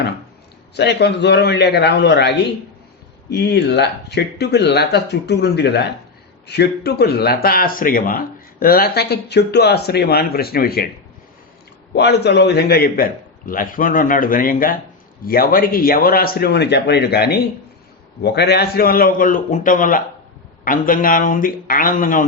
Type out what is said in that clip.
సరే, కొంత దూరం వెళ్ళాక రాములు రాగి, ఈ చెట్టుకు లత చుట్టుకునుంది కదా, చెట్టుకు లత ఆశ్రయమా, లతకి చెట్టు ఆశ్రయమా అని ప్రశ్న వేశాడు. వాళ్ళు తలో విధంగా చెప్పారు. లక్ష్మణుడు అన్నాడు వినయంగా, ఎవరికి ఎవరు ఆశ్రయం అని చెప్పలేడు, కానీ ఒకరి ఆశ్రయం వల్ల ఒకళ్ళు ఉండటం వల్ల అందంగానూ ఉంది, ఆనందంగా ఉంది.